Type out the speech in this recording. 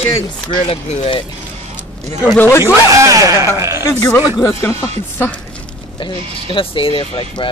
Gorilla glue it. Gorilla glue? If it's Gorilla Glue, that's gonna fucking suck. It's just gonna stay there for like forever.